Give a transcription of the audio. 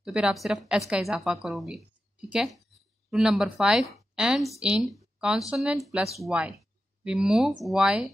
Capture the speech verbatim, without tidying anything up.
तो फिर आप सिर्फ एस का इजाफा करोगे, ठीक है। Rule number five, ends in consonant plus Y, remove Y.